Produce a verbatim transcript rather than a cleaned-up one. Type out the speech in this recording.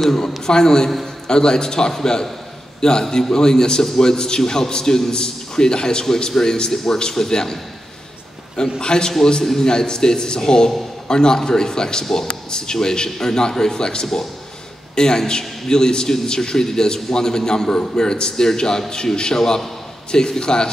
Finally, I would like to talk about uh, the willingness of Woods to help students create a high school experience that works for them. Um, high schools in the United States as a whole are not very flexible situation, are not very flexible. And really students are treated as one of a number where it's their job to show up, take the class.